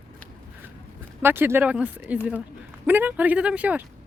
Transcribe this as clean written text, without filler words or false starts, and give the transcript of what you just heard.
Bak kedilere bak nasıl izliyorlar. Bu ne lan? Hareket eden bir şey var.